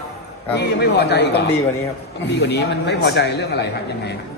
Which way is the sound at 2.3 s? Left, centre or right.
Left.